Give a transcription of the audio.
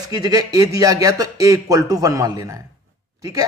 की जगह a दिया गया तो a equal to 1 मान लेना है, ठीक है।